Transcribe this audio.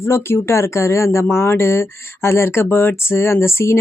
இவ்வளோ க்யூட்டாக இருக்கார். அந்த மாடு, அதில் இருக்க பேர்ட்ஸு, அந்த.